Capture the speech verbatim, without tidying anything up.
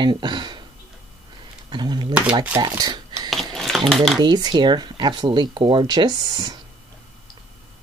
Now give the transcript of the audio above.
And uh, I don't want to live like that. And then these here, absolutely gorgeous.